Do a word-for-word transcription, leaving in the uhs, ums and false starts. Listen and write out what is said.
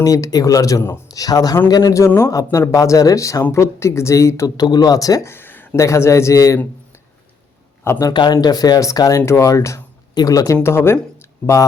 গণিত এগুলার জন্য। সাধারণ জ্ঞানের জন্য আপনার বাজারের সাম্প্রতিক যেই তথ্যগুলো আছে, দেখা যায় যে আপনার current affairs, current world এগুলো কিনতে হবে বা।